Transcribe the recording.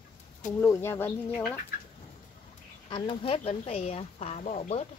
Húng lủi nhà Vân thì nhiều lắm. Ăn không hết vẫn phải phá bỏ bớt.